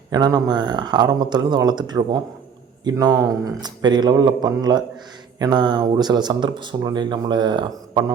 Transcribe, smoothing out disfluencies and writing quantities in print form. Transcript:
ஏன்னா நம்ம ஆரம்பத்துலேருந்து வளர்த்துட்ருக்கோம், இன்னும் பெரிய லெவலில் பண்ணல. ஏன்னா ஒரு சில சந்தர்ப்ப சூழ்நிலை நம்மளை பண்ண.